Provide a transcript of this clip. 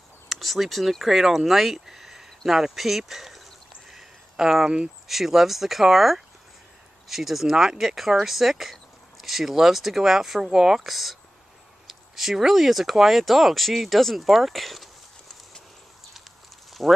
Sleeps in the crate all night, not a peep. She loves the car. She does not get car sick. She loves to go out for walks. She really is a quiet dog. She doesn't bark.